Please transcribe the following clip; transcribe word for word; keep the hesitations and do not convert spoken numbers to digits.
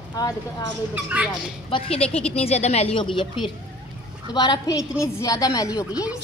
आ आ गई बत्ती, आ गई बत्ती। देखिए कितनी ज़्यादा मैली हो गई है, फिर दोबारा फिर इतनी ज़्यादा मैली हो गई है।